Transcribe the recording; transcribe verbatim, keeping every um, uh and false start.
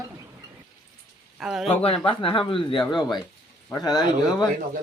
ભગવાને પાસના સાંભળી લીધી આપણે હો ભાઈ. વરસાદ આવી ગયો હો ભાઈ.